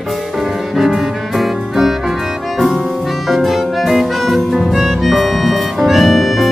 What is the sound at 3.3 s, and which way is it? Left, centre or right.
Music, centre.